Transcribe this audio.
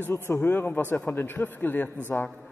Jesu zu hören, was er von den Schriftgelehrten sagt.